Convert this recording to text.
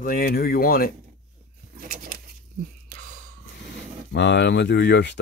Ain't who you want it. Alright, I'm gonna do your stuff.